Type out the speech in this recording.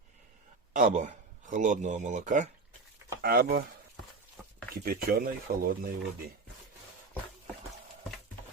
Або холодного молока, або кипяченої холодної води.